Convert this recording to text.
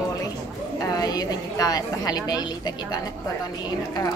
Oli. Ja jotenkin tämä, että Halle Bailey teki tämän.